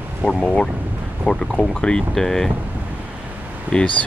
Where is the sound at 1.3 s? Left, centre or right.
Centre.